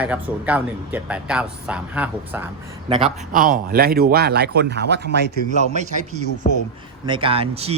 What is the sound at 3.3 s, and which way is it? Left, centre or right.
Speech, right.